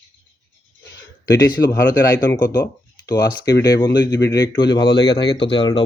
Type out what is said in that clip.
তো এটাই ছিল ভারতের আয়তন কত। তো আজকে ভিডিও বন্ধু, যদি ভিডিও একটু হলে ভালো লেগে থাকে তো চ্যানেলটা।